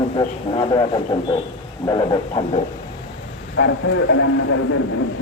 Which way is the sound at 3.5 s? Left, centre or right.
Left.